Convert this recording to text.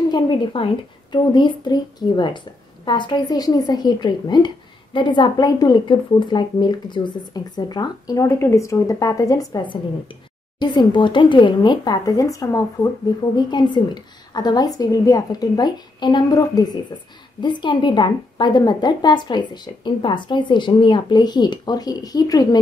Can be defined through these three keywords. Pasteurization is a heat treatment that is applied to liquid foods like milk, juices, etc. in order to destroy the pathogens present in it. It is important to eliminate pathogens from our food before we consume it. Otherwise, we will be affected by a number of diseases. This can be done by the method pasteurization. In pasteurization, we apply heat or heat treatment.